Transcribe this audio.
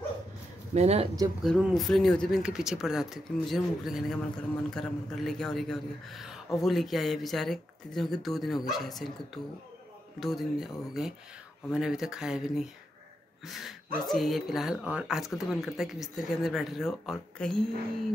मैं ना जब घर में मूंगफली नहीं होती तो इनके पीछे पड़ जाती हूँ कि मुझे मूंगफली खाने का मन करा, मन करा, मन करा, लेके आओ, लेके आओ, लेके आओ। और वो लेके आए बेचारे, कितने दिन हो गए, 2 दिन हो गए शायद से इनको, दो दिन हो गए और मैंने अभी तक खाया भी नहीं। बस यही है फ़िलहाल। और आजकल तो मन करता है कि बिस्तर के अंदर बैठे रहो और कहीं।